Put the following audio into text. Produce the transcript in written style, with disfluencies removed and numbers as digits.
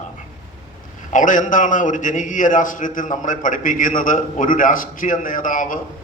അവിടെ എന്താണ് ഒരു ജനകീയ രാഷ്ട്രീയത്തിൽ നമ്മളെ പഠിപ്പിക്കുന്നത്? ഒരു രാഷ്ട്രീയ നേതാവ്.